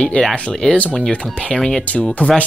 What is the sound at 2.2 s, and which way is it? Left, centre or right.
Speech, left.